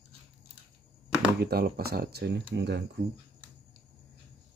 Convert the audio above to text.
Ini kita lepas aja, ini mengganggu.